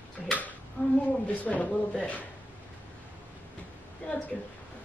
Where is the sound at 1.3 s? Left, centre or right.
Left.